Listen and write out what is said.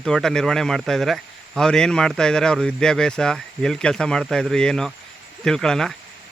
ತೋಟ ನಿರ್ವಹಣೆ ಮಾಡ್ತಾಯಿದ್ದಾರೆ. ಅವ್ರು ಏನು ಮಾಡ್ತಾಯಿದ್ದಾರೆ, ಅವ್ರ ವಿದ್ಯಾಭ್ಯಾಸ, ಎಲ್ಲಿ ಕೆಲಸ ಮಾಡ್ತಾಯಿದ್ರು, ಏನು ತಿಳ್ಕೊಳ್ಳೋಣ.